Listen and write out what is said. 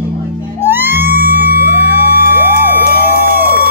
(no speech)